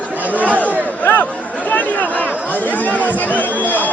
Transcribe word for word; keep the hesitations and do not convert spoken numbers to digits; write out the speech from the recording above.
ఆ రోజు ఆ రోజు ఇదే సభలో కూడా.